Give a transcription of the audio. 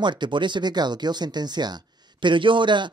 Muerte por ese pecado, quedó sentenciada. Pero yo ahora